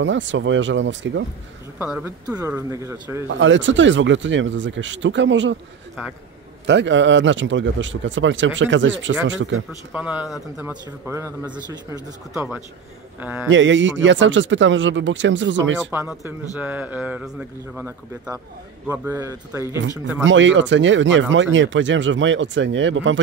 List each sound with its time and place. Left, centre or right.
0.0 s speech: right
1.8 s speech: centre
3.3 s speech: right
6.6 s speech: right
9.9 s speech: centre
13.5 s speech: right
15.9 s speech: centre
20.2 s speech: right